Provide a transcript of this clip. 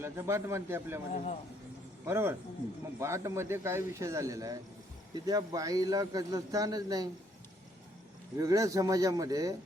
बाट मानते आपल्यामध्ये, बरोबर. मग बाटमध्ये काय विषय झालेला आहे की त्या बाईला कसलं स्थानच नाही वेगळ्या समाजामध्ये.